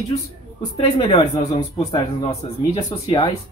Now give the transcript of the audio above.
Os três melhores nós vamos postar nas nossas mídias sociais.